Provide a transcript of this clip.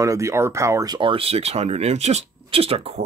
One of the RPowers R600, and it's just a